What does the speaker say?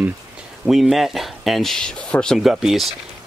We met for some guppies.